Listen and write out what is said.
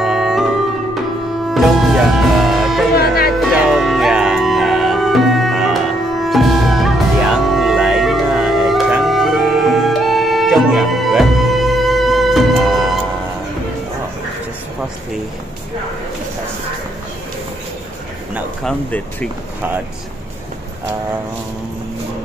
中央啊，中央啊，两来呢，将中央个啊，oh, just past the. Now come the trick part.